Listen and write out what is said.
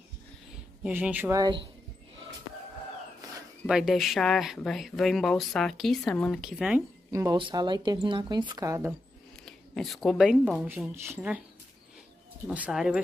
E a gente vai deixar, vai embalsar aqui semana que vem. Embalsar lá e terminar com a escada. Mas ficou bem bom, gente, né? Nossa área vai